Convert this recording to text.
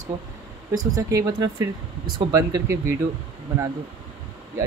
इसको। फिर सोचा कि एक बार थोड़ा फिर इसको बंद करके वीडियो बना दूँ। यार।